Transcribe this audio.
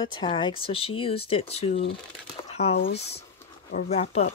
Tag, so she used it to house or wrap up.